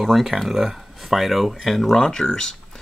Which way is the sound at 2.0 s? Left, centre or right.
Centre.